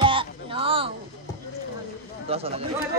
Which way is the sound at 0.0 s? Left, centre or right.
Centre.